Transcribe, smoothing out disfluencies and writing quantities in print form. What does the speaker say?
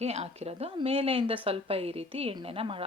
ಹಾಕಿರೋದು. ಮೇಲೆಯಿಂದ ಸ್ವಲ್ಪ ಈ ರೀತಿ ಎಣ್ಣೆನ.